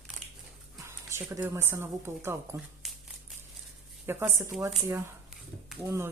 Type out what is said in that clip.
Ще подивимося Нову Полтавку. Яка ситуація у